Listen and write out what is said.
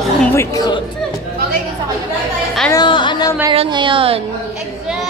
Oh my God. Ano meron ngayon? Exam!